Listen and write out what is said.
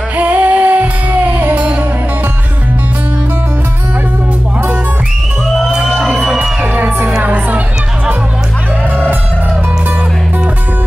Hey. Should be flamenco dancing now or something.